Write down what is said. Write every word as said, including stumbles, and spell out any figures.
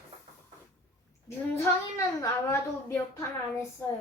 윤성이는 아마도 몇 판 안 했어요.